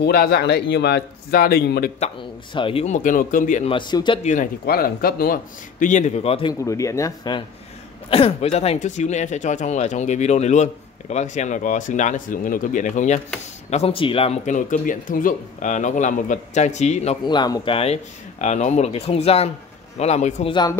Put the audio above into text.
Phú đa dạng đấy, nhưng mà gia đình mà được tặng sở hữu một cái nồi cơm điện mà siêu chất như này thì quá là đẳng cấp đúng không? Tuy nhiên thì phải có thêm cục đổi điện nhá. Với giá thành chút xíu nữa em sẽ cho trong cái video này luôn để các bác xem là có xứng đáng để sử dụng cái nồi cơm điện này không nhé. Nó không chỉ là một cái nồi cơm điện thông dụng, nó cũng là một vật trang trí, nó cũng là một cái, nó một cái không gian, nó là một cái không gian.